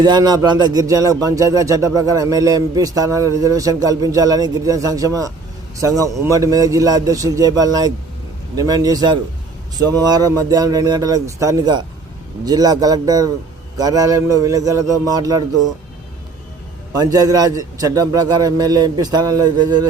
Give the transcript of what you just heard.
గిరిజన ప్రాంత గిరిజనులకు పంచాయతీరాజ్ చట్ట ప్రకారం ఎమ్మెల్యే, ఎంపీ స్థానాల్లో రిజర్వేషన్ కల్పించాలని గిరిజన సంక్షేమ సంఘం ఉమ్మడి మెదక్ జిల్లా అధ్యక్షులు జయపాల్ నాయక్ డిమాండ్ చేశారు. సోమవారం మధ్యాహ్నం 2 గంటలకు స్థానిక జిల్లా కలెక్టర్ కార్యాలయంలో విలేకరులతో మాట్లాడుతూ పంచాయతీరాజ్ చట్టం ప్రకారం ఎమ్మెల్యే, ఎంపీ స్థానాల్లో రిజర్వేషన్.